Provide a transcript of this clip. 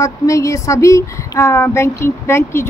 वक्त में ये सभी बैंक की।